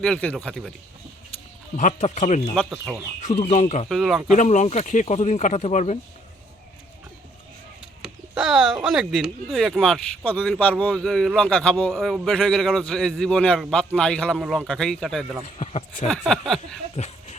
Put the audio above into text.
1.5 kilo খাতে পারি। ভাত টাত খাবেন না? ভাত টাত খাবো না। শুধু লঙ্কা? শুধু লঙ্কা। এরম লঙ্কা খেয়ে কতদিন কাটাতে পারবেন? তা অনেক দিন, 2-1 মাস, কতদিন পারবো যে লঙ্কা খাবো, অভ্যেস হয়ে গেলে, কারণ এই জীবনে আর ভাত নাই খেলাম, লঙ্কা খাই কাটাই দিলাম। আচ্ছা আচ্ছা।